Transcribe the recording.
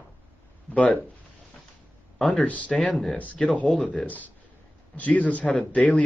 But understand this. Get a hold of this. Jesus had a daily